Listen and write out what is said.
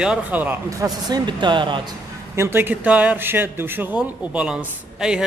الخضراء متخصصين بالتايرات، ينطيك التاير شد وشغل و balance. اي.